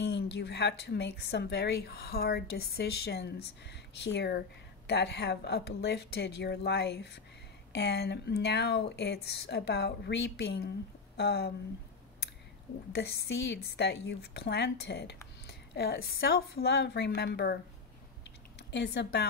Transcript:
You've had to make some very hard decisions here that have uplifted your life. And now it's about reaping the seeds that you've planted. Self-love, remember, is about